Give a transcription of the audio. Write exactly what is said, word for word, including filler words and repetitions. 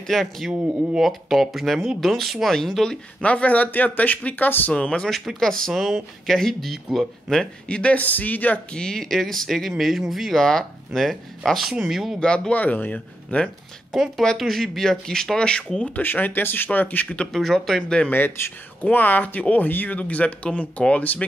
Tem aqui o, o Octopus, né, mudando sua índole. Na verdade tem até explicação, mas é uma explicação que é ridícula, né? E decide aqui ele, ele mesmo virar, né, assumir o lugar do Aranha, né? Completa o gibi aqui, histórias curtas. A gente tem essa história aqui escrita pelo J M DeMatteis, com a arte horrível do Giuseppe Camuncoli. Se bem